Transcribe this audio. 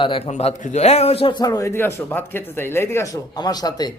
এখন ভাত খুঁজে। ওইসব ছাড়ো, এদিকে আসো, ভাত খেতে চাইলে এদিকে আসো আমার সাথে।